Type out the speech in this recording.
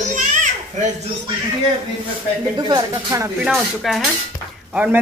Fresh juice पीती है दिन में पैकेट। दोपहर का खाना पीना हो चुका है और मैं।